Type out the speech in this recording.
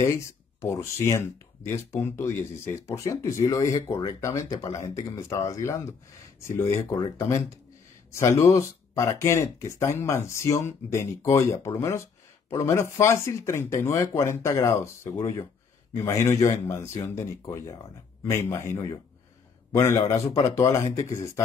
10.16%. 10.16%. Y sí lo dije correctamente para la gente que me estaba vacilando. Sí lo dije correctamente. Saludos para Kenneth, que está en Mansión de Nicoya. Por lo menos fácil 39, 40 grados, seguro yo. Me imagino yo en Mansión de Nicoya ahora. Me imagino yo. Bueno, el abrazo para toda la gente que se está